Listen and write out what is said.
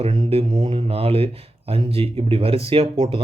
2, 3, 4, 5 இப்படி வரிசையாக போட்டு தான்.